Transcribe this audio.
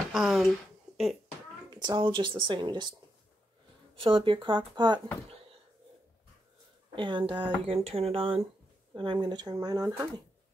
It's all just the same. You just fill up your crock pot, and you're going to turn it on, and I'm going to turn mine on high.